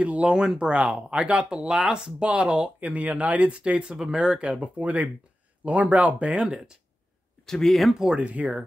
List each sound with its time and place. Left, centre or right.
0.0 s speech: right
0.4 s speech: right
6.2 s speech: right
7.4 s speech: centre
7.9 s speech: centre
8.2 s speech: right